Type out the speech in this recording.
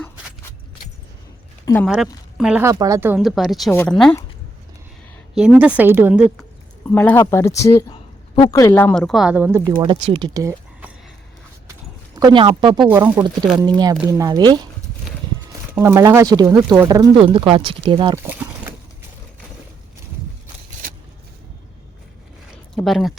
இந்த மிளகா பழத்தை வந்து பறித்த உடனே எந்த சைடு வந்து மிளகா பறித்து பூக்கள் இல்லாமல் இருக்கோ அதை வந்து இப்படி உடச்சி விட்டுட்டு கொஞ்சம் அப்பப்போ உரம் கொடுத்துட்டு வந்தீங்க அப்படின்னாவே உங்கள் மிளகாய் செடி வந்து தொடர்ந்து வந்து காய்ச்சிக்கிட்டே தான் இருக்கும். பாருங்கள்.